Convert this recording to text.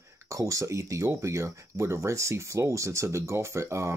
Coast of Ethiopia, where the Red Sea flows into the Gulf of